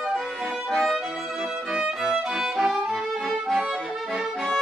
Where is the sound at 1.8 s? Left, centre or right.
Centre.